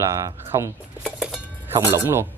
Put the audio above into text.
Là không lủng luôn.